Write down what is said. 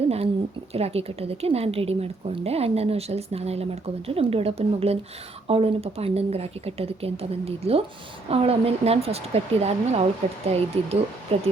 ನಾನು ರಾಖಿ ಕಟ್ಟೋದಕ್ಕೆ ನಾನು ರೆಡಿ ಮಾಡಿಕೊಂಡೆ. ಅಣ್ಣನೂ ಅಷ್ಟರಲ್ಲಿ ಸ್ನಾನ ಎಲ್ಲ ಮಾಡ್ಕೊಬಂದರು. ನಮ್ಮ ದೊಡ್ಡಪ್ಪನ ಮಗಳು ಅವಳು ಪಾಪ ಅಣ್ಣನಿಗೆ ರಾಖಿ ಕಟ್ಟೋದಕ್ಕೆ ಅಂತ ಬಂದಿದ್ಲು. ಅವಳು ಆಮೇಲೆ ನಾನು ಫಸ್ಟ್ ಕಟ್ಟಿದಾದ್ಮೇಲೆ ಅವಳು ಕಟ್ತಾ ಇದ್ದಿದ್ದು. ಪ್ರತಿ.